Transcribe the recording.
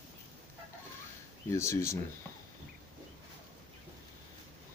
Ihr Süßen.